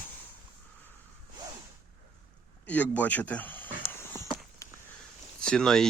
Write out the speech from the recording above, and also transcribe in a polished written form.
Як бачите, ціна її.